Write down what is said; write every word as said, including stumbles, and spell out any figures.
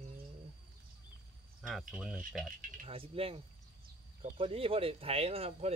ห้าศูนย์หนึ่งแปด ห้าสิบแรง ก็พอดีพอได้ไถนะครับพอได้